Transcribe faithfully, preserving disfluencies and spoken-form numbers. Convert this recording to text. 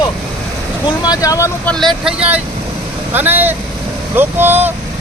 સ્કૂલમાં જવાનું પણ લેટ થઈ જાય અને લોકો.